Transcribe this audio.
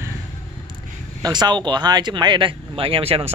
Đằng sau của hai chiếc máy ở đây, mời anh em xem đằng sau.